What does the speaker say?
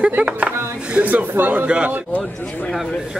It's a fraud guy. Oh, just for having a